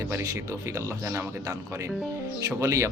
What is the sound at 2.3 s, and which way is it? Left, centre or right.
Speech, right.